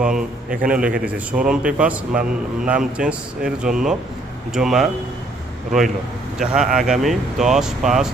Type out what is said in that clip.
এবং এখানেও লিখে দিয়েছে শোরুম পেপারস নাম চেঞ্জের জন্য জমা রইল, যাহা আগামী 10/5।